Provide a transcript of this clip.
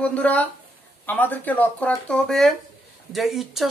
বন্ধুরা, আমাদেরকে লক্ষ্য রাখতে হবে যে ইচ্ছা।